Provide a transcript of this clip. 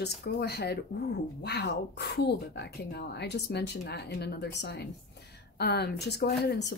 Just go ahead. Ooh, wow, cool that that came out. I just mentioned that in another sign. Just go ahead and